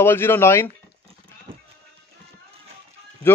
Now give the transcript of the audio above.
009। जो।